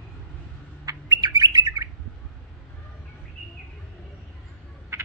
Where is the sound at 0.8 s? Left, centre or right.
Right.